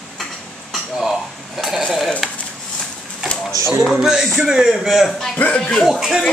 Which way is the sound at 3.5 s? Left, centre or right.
Right.